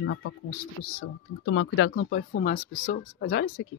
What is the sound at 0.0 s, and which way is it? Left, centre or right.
Speech, left.